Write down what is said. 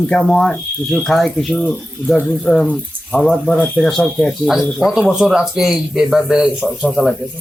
Income হয়, কিছু খায়, কিছু 10 হাওলাত বারাত করে চলতে আছি। আচ্ছা, কত বছর আজকে এই সংসার চালাইতেছে?